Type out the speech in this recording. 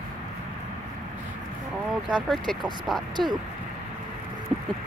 Oh, got her tickle spot too.